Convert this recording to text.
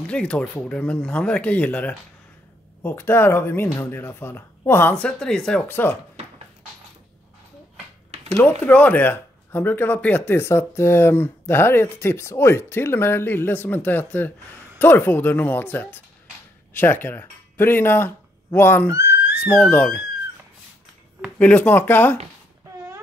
Aldrig torrfoder, men han verkar gilla det. Och där har vi min hund i alla fall. Och han sätter i sig också. Det låter bra det. Han brukar vara petig så att det här är ett tips. Oj, till och med den lille som inte äter torrfoder normalt sett. Käkare. Purina One Small Dog. Vill du smaka?